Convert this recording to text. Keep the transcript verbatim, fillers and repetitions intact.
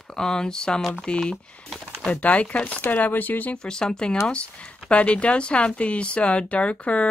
on some of the uh, die cuts that I was using for something else. But it does have these uh, darker